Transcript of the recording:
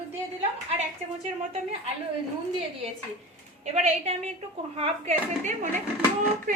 দিয়ে দিলাম, আর 1 চামচের মতো আমি নুন দিয়ে দিয়েছি। এবার এইটা আমি একটু হাফ গ্যাসেতে মানে স্লো।